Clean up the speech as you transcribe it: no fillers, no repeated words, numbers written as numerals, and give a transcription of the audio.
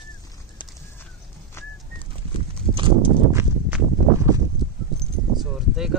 सोरतय का?